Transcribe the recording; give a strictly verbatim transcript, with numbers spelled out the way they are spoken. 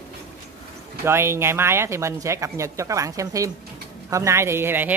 Rồi ngày mai á, thì mình sẽ cập nhật cho các bạn xem thêm. Hôm nay thì bầy heo.